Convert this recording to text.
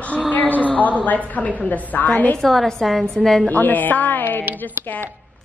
There's just all the lights coming from the side. That makes a lot of sense. And then on the side, you just get